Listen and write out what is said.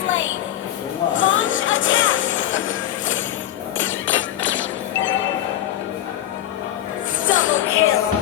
Slain. Launch attack. Double kill.